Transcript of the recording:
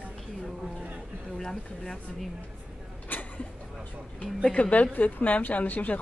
כאילו, באולם מקבלי הפנים. לקבל את פניהם של אנשים.